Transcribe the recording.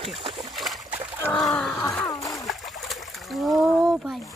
ઓ ભાઈ.